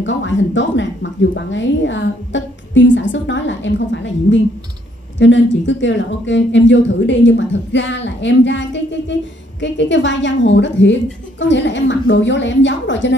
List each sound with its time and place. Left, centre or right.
0.0 s speech: left